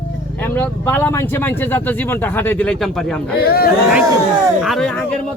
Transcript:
আমরা বালা মানছে মানছে যাতে জীবনটা হাঁটাই দিলাইতাম পারি আমরা। Thank you. আর ওই আগের মতো।